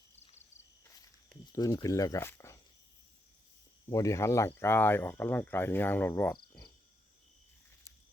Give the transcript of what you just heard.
ตื่นขึ้นแล้วก็ บริหารร่างกาย ออกกำลังกายย่างรอบๆ